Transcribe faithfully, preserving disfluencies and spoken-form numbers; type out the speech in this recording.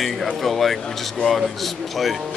I felt like we just go out and just play.